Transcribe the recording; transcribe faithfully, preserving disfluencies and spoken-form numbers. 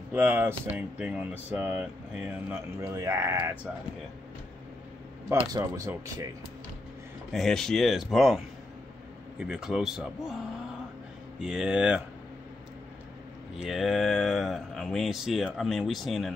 Blah, same thing on the side here, nothing really. Ah, it's out of here. Box art was okay. And here she is. Boom. Give you a close up. Yeah. Yeah. And we ain't see her. I mean, we seen her.